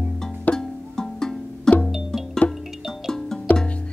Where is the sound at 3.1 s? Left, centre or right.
Centre.